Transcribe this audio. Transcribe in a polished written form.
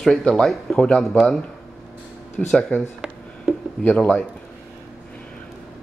Straight the light, hold down the button, 2 seconds, you get a light.